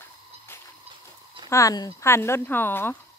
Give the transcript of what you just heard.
ຜ່ານລົດຫໍ.